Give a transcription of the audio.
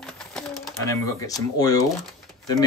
And then we've got to get some oil. The